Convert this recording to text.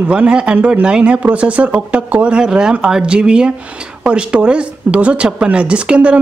1 है, एंड्रॉयड 9 है, processor octa core है, रैम 8 GB है और स्टोरेज 256 है, जिसके अंदर।